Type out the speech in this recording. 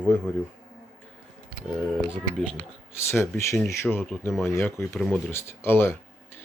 Вигорів запобіжник. Все, більше нічого тут немає, ніякої премудрості. Але